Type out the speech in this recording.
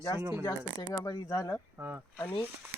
जास्तीत जास्त शेंगामध्ये झालं आणि.